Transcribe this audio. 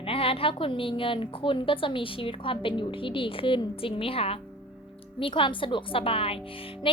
นะคะถ้าคุณมีเงินคุณก็จะมีชีวิตความเป็นอยู่ที่ดีขึ้นจริงไหมคะ มีความสะดวกสบายใน